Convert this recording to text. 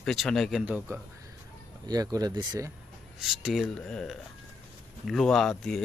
পিছনে কিন্তু ইয়ে করে দিছে, স্টিল লোহা দিয়ে।